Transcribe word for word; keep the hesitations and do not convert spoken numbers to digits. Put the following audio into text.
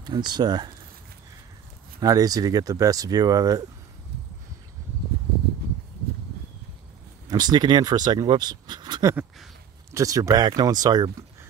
It's uh, not easy to get the best view of it. I'm sneaking in for a second. Whoops. Just your back. No one saw your.